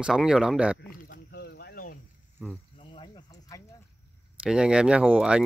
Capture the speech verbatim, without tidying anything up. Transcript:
Sóng nhiều lắm, đẹp. Ừ. Thế nha anh em nhé, hồ anh.